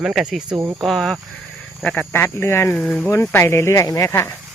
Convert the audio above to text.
มันก็สิสูงกอ แล้วก็ตัดเลื่อนวนไปเรื่อยๆแม่ค่ะ